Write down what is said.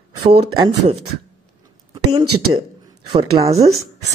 4th and 5th. Thenchittu for classes